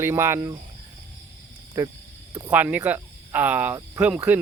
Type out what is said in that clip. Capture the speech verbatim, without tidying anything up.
ริมาณ แต่ ควันนี่ก็ เพิ่มขึ้น